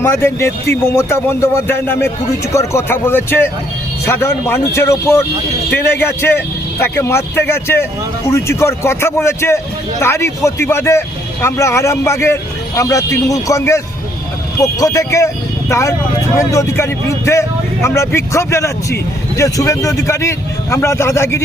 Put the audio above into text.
আমাদের নেত্রী মমতা বন্দ্যোপাধ্যায় নামে কুরুচিকর কথা বলেছে, সাধারণ মানুষের ওপর তেড়ে গেছে, তাকে মারতে গেছে, কুরুচিকর কথা বলেছে। তারই প্রতিবাদে আমরা আরামবাগের তৃণমূল কংগ্রেস পক্ষ থেকে তার শুভেন্দু অধিকারীর বিরুদ্ধে আমরা বিক্ষোভ জানাচ্ছি যে শুভেন্দু অধিকারীর আমরা দাদাগিরি।